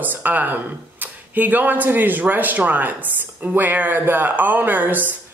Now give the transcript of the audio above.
He go into these restaurants where the owners